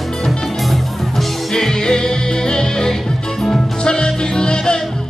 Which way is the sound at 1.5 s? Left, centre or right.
Centre.